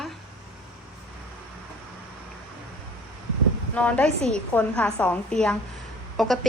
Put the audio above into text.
นอนได้4คนค่ะ2เตียง ปกติ